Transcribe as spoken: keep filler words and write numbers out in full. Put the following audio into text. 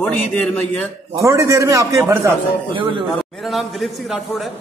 थोड़ी ही देर में ये थोड़ी देर में आपके भर जाते हैं। मेरा नाम दिलीप सिंह राठौड़ है।